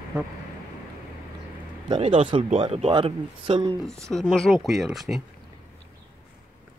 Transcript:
Hop. Dar nu-i dau să-l doară, doar să mă joc cu el, știi?